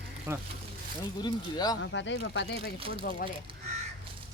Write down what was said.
உங்களுக்கு உரிமைக்குதா? பதவி பதவி போடு போதே.